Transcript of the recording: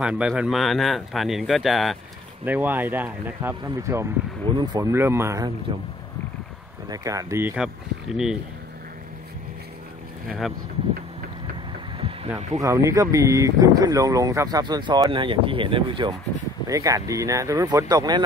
ผ่านไปผ่านมานะฮะผ่านเห็นก็จะได้ไหว้ได้นะครับท่านผู้ชมโอ้โหนุ่นฝนเริ่มมาท่านผู้ชม บรรยากาศดีครับที่นี่ นะครับ นะภูเขานี้ก็มีขึ้นขึ้นลงลงซับซับซ้อนๆนะอย่างที่เห็นนะท่านผู้ชมบรรยากาศดีนะตรงนู้นฝนตกแน่นอน